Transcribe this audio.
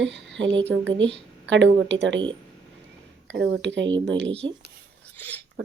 അതിലേക്ക് നമുക്കിനി കടുക് പൊട്ടി തുടങ്ങി. കടുക് പൊട്ടി കഴിയുമ്പോൾ അതിലേക്ക്.